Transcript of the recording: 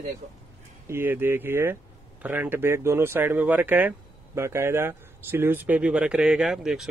देखो, ये देखिए फ्रंट बैक दोनों साइड में वर्क है, बाकायदा स्लीव्स पे भी वर्क रहेगा, देख।